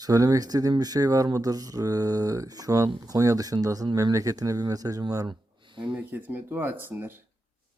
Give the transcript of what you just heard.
Söylemek istediğin bir şey var mıdır? Şu an Konya dışındasın. Memleketine bir mesajın var mı? Memleketime dua etsinler.